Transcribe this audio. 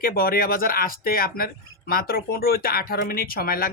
বড়িয়া বাজার আসতে আপনার মাত্র 15 হইতে 18 মিনিট সময় লাগবে।